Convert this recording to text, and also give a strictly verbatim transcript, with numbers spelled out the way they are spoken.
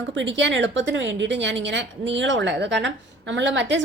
നമുക്ക് പിടിക്കാൻ എളുപ്പത്തിന് വേണ്ടിയിട്ട് ഞാനിങ്ങനെ നീളമുള്ള, അത് കാരണം നമ്മൾ മറ്റേ.